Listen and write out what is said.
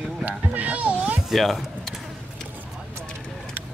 Yeah.